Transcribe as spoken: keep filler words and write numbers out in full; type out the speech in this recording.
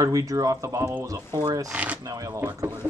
We drew off the bauble was a forest. Now we have all our colors.